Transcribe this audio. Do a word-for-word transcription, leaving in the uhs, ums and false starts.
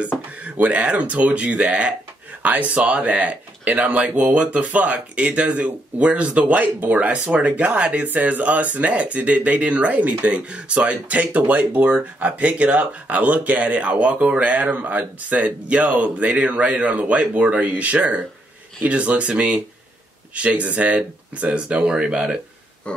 When Adam told you that, I saw that, and I'm like, well, what the fuck? It doesn't, where's the whiteboard? I swear to God, it says us next. It did, they didn't write anything. So I take the whiteboard, I pick it up, I look at it, I walk over to Adam, I said, yo, they didn't write it on the whiteboard, are you sure? He just looks at me, shakes his head, and says, don't worry about it.